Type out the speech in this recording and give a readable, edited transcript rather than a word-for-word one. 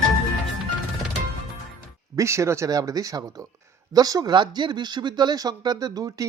বিশ্বের রচনায় আপনাদের স্বাগত। দর্শক, রাজ্যের বিশ্ববিদ্যালয় সংক্রান্ত দুটি